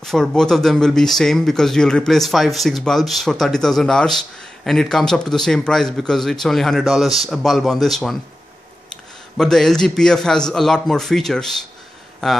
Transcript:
For both of them will be same, because you'll replace 5-6 bulbs for 30,000 hours, and it comes up to the same price because it's only $100 a bulb on this one. But the LGPF has a lot more features.